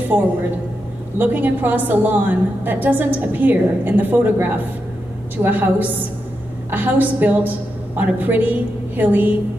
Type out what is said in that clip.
Forward, looking across a lawn that doesn't appear in the photograph, to a house built on a pretty, hilly,